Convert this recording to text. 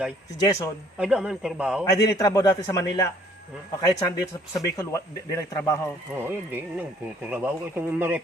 Si Jason, Ay, da man trabaho. Ay di nagtrabaho dati sa Manila. O kahit saan dito sa Bicol, di nagtrabaho. Oo, hindi. Nagtrabaho ko itong mare.